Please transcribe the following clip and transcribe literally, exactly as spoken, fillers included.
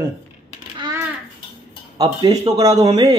हाँ। अब टेस्ट तो करा दो हमें।